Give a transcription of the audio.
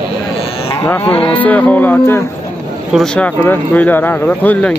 Narx-navosi, holati, turishi haqida, bo'ylari haqida qo'ldan.